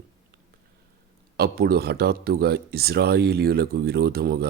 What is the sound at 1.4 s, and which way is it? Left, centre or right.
Speech, right.